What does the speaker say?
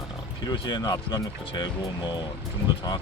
필요시에는 압축 압력도 재고 뭐 좀 더 정확.